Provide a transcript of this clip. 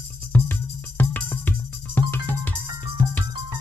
(no speech)